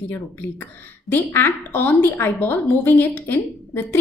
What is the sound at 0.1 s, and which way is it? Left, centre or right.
A woman's voice, left.